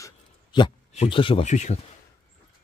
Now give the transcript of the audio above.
Я, учкы шыва. Чү чикад.